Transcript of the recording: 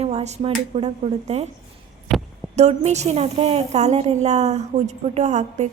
Wash ಮಾಡಿ ಕೂಡ ಕೊಡುತ್ತೆ. ದೊಡ್ಡ ಮಿಷಿನ್ ಆದರೆ ಕಾಲರೆಲ್ಲ ಉಜ್ಬಿಟ್ಟು ಹಾಕಬೇಕು.